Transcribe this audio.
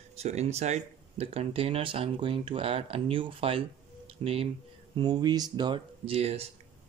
So inside the containers, I'm going to add a new file named movies.js.